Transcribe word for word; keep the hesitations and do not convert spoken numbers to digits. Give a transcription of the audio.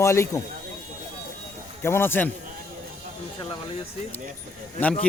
আলাইকুম, কেমন আছেন? ইনশাল্লাহ ভালোই আছি। নাম কি?